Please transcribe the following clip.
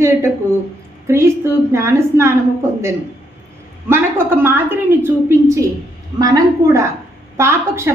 చేయుటకు క్రీస్తు జ్ఞానస్నానము పొందెను. మనకు ఒక మాదిరిని చూపించి మనం కూడా పాప.